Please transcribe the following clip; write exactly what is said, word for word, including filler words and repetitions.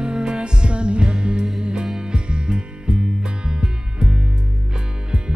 A sunny bliss.